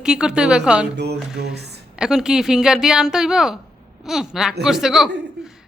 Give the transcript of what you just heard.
কি করতে হইব এখন? Dose dose. এখন কি ফিঙ্গার দিয়ে আনতে হইব? রাগ করছে গো।